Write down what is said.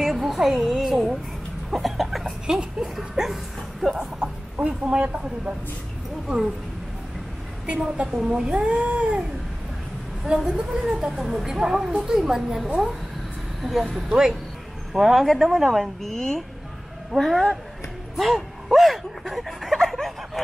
Bukay. So? Uy, pumayat ako, di ba? Mm. Tingnan ko tattoo mo. Yan! Alam, ganda pala ng tattoo mo. Di ba? Tutoy man yan, oh. Hindi yan tutoy. Wow, ang ganda mo naman, B. Wow! Wow! Wow!